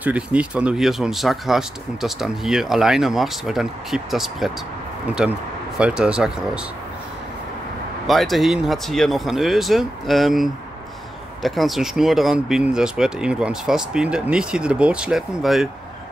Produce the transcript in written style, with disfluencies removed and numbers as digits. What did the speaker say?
Natürlich nicht, wenn du hier so einen Sack hast und das dann hier alleine machst, weil dann kippt das Brett und dann fällt der Sack raus. Weiterhin hat es hier noch eine Öse. Da kannst du eine Schnur dran binden, das Brett irgendwo ans Fass binden. Nicht hinter dem Boot schleppen, weil